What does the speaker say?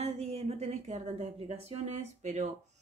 Nadie, no tenés que dar tantas explicaciones, pero.